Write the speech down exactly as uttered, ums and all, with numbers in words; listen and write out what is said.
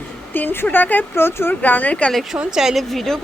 তিনশো টাকায় প্রচুর গাউনের কালেকশন, চাইলে ভিডিও।